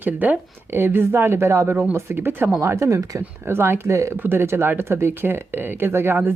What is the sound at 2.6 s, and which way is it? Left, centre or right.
Speech, right.